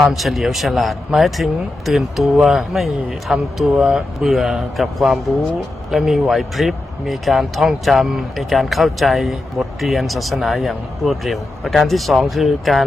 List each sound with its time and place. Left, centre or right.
0.1 s a man's voice: centre